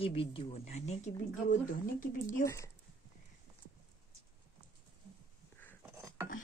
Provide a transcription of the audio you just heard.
की वीडियो, नहाने की वीडियो, धोने की वीडियो।